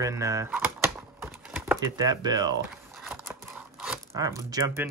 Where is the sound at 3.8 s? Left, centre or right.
Centre.